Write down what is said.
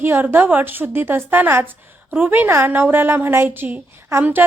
ही अर्धवट शुद्धीत असतानाच रुबीना नवऱ्याला म्हणायची, आमच्या.